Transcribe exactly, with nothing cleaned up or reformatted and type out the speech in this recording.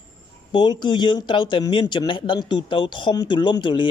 ពោលគឺយើងត្រូវតែមានចំណេះដឹងទូទៅធំទូលំទូលាយ។